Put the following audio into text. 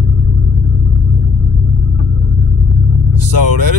So that